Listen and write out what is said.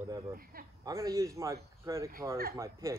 Whatever. I'm going to use my credit card as my pick.